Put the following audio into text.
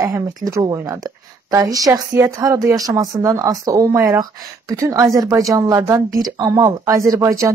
Əhəmiyyətli rol oynadı. Dahi şəxsiyyət harada yaşamasından asılı olmayaraq bütün azərbaycanlılardan bir amal Azərbaycan.